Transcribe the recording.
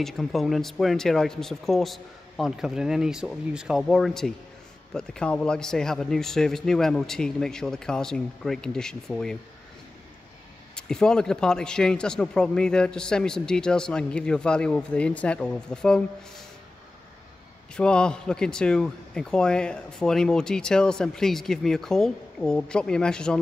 Major components, wear and tear items, of course, aren't covered in any sort of used car warranty. But the car will, like I say, have a new service, new MOT to make sure the car's in great condition for you. If you are looking at part exchange, that's no problem either. Just send me some details and I can give you a value over the internet or over the phone. If you are looking to inquire for any more details, then please give me a call or drop me a message on.